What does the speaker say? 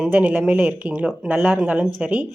எந்த நிலைமையில் இருக்கீங்களோ, நல்லா இருந்தாலும் சரி.